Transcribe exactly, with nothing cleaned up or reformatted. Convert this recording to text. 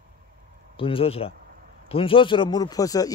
분소스라. 분소스로 물을 퍼서.